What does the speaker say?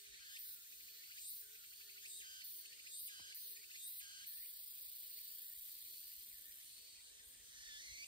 (no speech)